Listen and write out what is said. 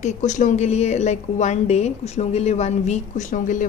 कि कुछ लोगों के लिए like one day, कुछ लोगों के लिए वन वीक, कुछ लोगों के लिए।